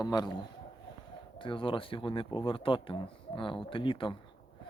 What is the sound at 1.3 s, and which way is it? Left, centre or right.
Speech, centre.